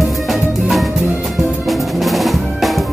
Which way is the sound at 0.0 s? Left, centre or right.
Centre.